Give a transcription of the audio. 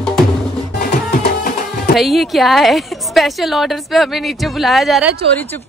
भाई ये क्या है? स्पेशल ऑर्डर्स पे हमें नीचे बुलाया जा रहा है चोरी चुप।